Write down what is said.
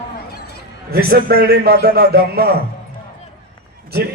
વિસત મેલડી માતાના ધામમાં જે.